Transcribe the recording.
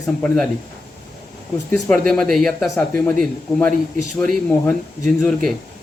संपन्न झाली. कुस्ती स्पर्धेमध्ये इयत्ता सातवीमधील कुमारी ईश्वरी मोहन झिंजुरके.